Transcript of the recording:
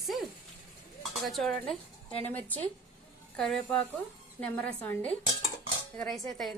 ఇక చూడండి, ఎండుమిర్చి, కరివేపాకు, నిమ్మరసం అండి. ఇక రైస్ అయితే.